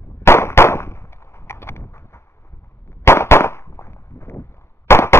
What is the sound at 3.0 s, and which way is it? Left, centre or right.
Firecracker, left.